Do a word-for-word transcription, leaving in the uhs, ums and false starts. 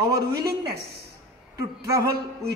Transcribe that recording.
Our willingness to travel with.